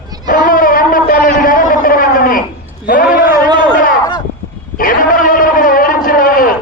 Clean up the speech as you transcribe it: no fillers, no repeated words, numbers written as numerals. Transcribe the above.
పుల్లూరు రామ్మూర్తి గారు గుంటూరు 3287 ఓడించిన.